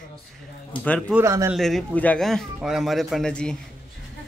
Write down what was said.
भरपूर आनंद ले रही पूजा का। और हमारे पंडित जी।